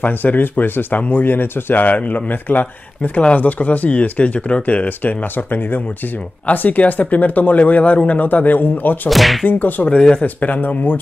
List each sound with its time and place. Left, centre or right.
0.0 s speech: left
9.1 s whip: centre
9.5 s speech: left
9.8 s speech: left
10.2 s speech: left